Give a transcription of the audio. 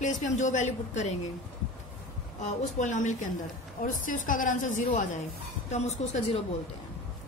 Place पे हम जो वैल्यू पुट करेंगे उस पॉलिनॉमियल के अंदर और उससे उसका अगर आंसर जीरो आ जाए तो हम उसको उसका जीरो बोलते हैं।